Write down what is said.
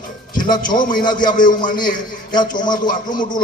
છેલ્લા 6 મહિનાથી આપણે એવું માનીએ કે આ ચોમાસું આટલું મોટું.